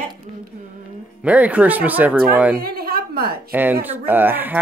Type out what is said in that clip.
Merry Christmas, everyone. We didn't have much. And